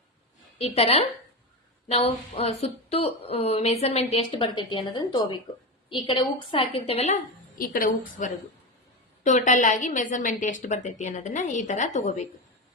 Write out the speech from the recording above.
ಈ ತರ ನಾವು ಸುತ್ತು ಮೆಜರ್ಮೆಂಟ್ ಎಷ್ಟು ಬರ್ತೈತಿ ಅನ್ನೋದನ್ನ ತಗೋಬೇಕು. ಈ ಕಡೆ ಉಕ್ಸ್ ಹಾಕಿರ್ತೇವಲ್ಲ, ಈ ಕಡೆ ಉಕ್ಸ್ ವರೆಗೂ ಟೋಟಲ್ ಆಗಿ ಮೆಜರ್ಮೆಂಟ್ ಎಷ್ಟು ಬರ್ತೈತಿ ಅನ್ನೋದನ್ನ ಈ ತರ ತಗೋಬೇಕು.